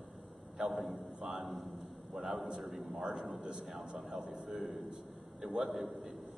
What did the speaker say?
Helping fund what I would consider to be marginal discounts on healthy foods.